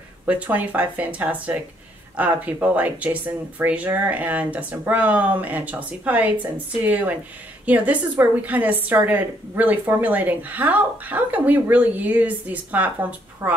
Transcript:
With 25 fantastic people like Jason Frazier and Dustin Brome and Chelsea Peitz and Sue. And, you know, this is where we kind of started really formulating how can we really use these platforms